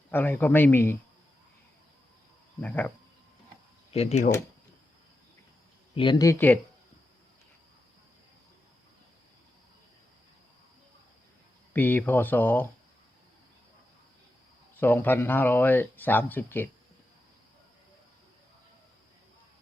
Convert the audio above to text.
อะไรก็ไม่มี นะครับ เหรียญที่6เหรียญที่7ปีพ.ศ. 2537